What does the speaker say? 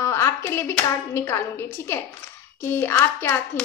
आपके लिए भी कार्ड निकालूंगी, ठीक है, कि आप क्या